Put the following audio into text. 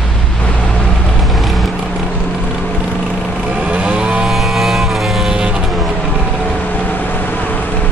(no speech)